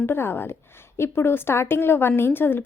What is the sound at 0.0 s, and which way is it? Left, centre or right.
A woman's voice, left.